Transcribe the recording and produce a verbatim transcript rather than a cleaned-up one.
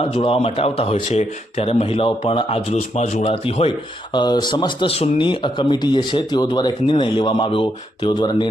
જોડાવા માટે આવતા હોય છે, ત્યારે મહિલાઓ પણ આ જુલુસમાં જોડાતી હોય. અ, સમસ્ત સુન્ની કમિટી જે છે તેઓ દ્વારા એક નિર્ણય લેવામાં આવ્યો. તેઓ દ્વારા.